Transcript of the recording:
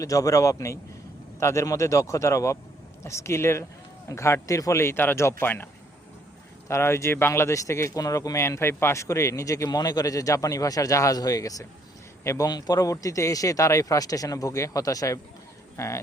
জবের অভাব নেই, তাদের মধ্যে দক্ষতার অভাব, স্কিলের ঘাটতির ফলেই তারা জব পায় না। তারা ওই যে বাংলাদেশ থেকে কোনো রকমে N5 পাশ করে নিজেকে মনে করে যে জাপানি ভাষার জাহাজ হয়ে গেছে, এবং পরবর্তীতে এসে তারা এই ফ্রাস্ট্রেশনে ভোগে, হতাশায়।